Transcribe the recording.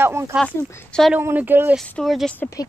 Out one costume, so I don't want to go to the store just to pick.